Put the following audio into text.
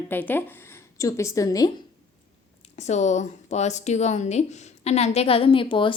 అయితే చూపిస్తుంది. సో పాజిటివ్గా ఉంది. అండ్ అంతేకాదు, మీ పర్సన్.